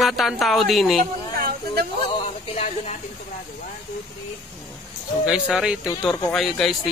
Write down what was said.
Ata ang tao din eh. Oo, kilado natin ito, brother. 1, 2, 3. So guys, sorry, tutur ko kayo guys.